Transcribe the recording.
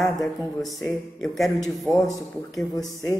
Com você, eu quero o divórcio porque você.